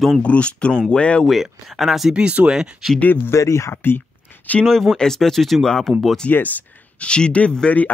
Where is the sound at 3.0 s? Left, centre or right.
Left.